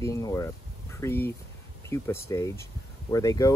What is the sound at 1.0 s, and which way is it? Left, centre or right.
Speech, centre.